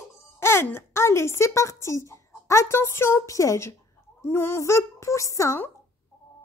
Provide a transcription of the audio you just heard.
N. Allez, c'est parti. Attention au piège. Nous, on veut poussin.